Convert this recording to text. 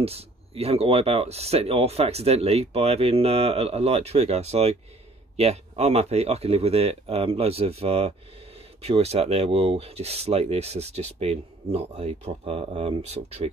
You haven't got to worry about setting it off accidentally by having a light trigger. So yeah, I'm happy, I can live with it. Loads of purists out there will just slate this as just being not a proper sort of trigger.